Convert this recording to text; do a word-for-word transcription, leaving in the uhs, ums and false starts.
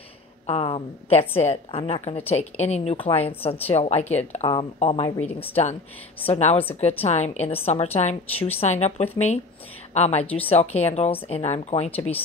Um, that's it. I'm not gonna take any new clients until I get, um, all my readings done. So now is a good time in the summertime to sign up with me. Um, I do sell candles, and I'm going to be